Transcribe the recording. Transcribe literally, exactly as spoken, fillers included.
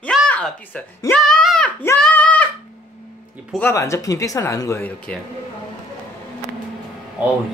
야! 아, 삑살. 야! 야! 이 복압 안 잡히면 삑살 나는 거예요, 이렇게. 어우.